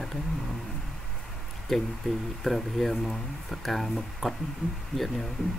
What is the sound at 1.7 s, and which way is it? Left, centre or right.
Speech, centre.